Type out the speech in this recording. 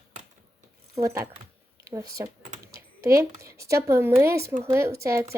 Вот так. Вот все. Три. Щоб ми змогли це.